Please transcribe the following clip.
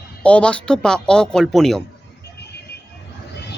অবাস্তব বা অকল্পনীয়।